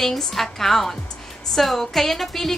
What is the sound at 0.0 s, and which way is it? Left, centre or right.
A woman's voice, centre.